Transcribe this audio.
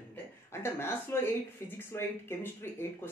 అంటే మ్యాథ్స్లో 8, ఫిజిక్స్లో 8, కెమిస్ట్రీ 8.